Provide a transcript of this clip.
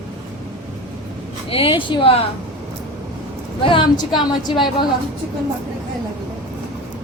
ए शिवा, बघा आमची कामाची बाई बघा. चिकन भाकरी खायला लागले.